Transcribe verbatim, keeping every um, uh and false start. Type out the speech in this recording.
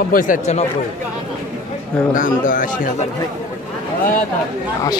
নব্বই চাচ্ছে, নব্বই। দাম তো আশি হাজার ভাই। আশি।